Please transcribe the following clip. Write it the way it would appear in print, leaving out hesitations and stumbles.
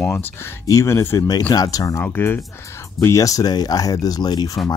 Once, even if it may not turn out good. But yesterday I had this lady from